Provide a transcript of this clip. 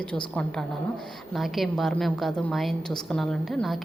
చూసుకుంటున్నాను. నాకేం భారమేం కాదు, మా ఆయన చూసుకున్నానంటే నాకు.